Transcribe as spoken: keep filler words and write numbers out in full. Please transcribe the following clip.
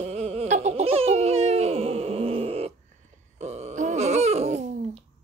Oh, oh, oh, oh, oh. Oh, oh.